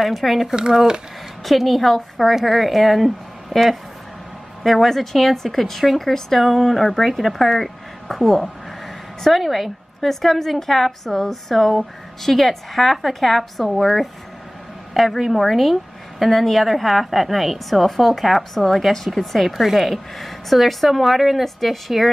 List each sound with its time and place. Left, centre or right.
0.2 s a woman's voice: centre
1.6 s a woman's voice: centre
20.2 s a woman's voice: centre